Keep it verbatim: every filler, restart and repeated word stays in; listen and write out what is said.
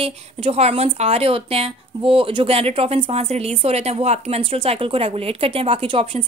जो हार्मोन्स आ रहे होते हैं, वो जो गोनाडोट्रोफिन्स वहाँ से रिलीज हो रहे होते हैं, वो आपकी मेंस्ट्रुअल साइकिल को रेगुलेट करते हैं। बाकी जो ऑप्शन।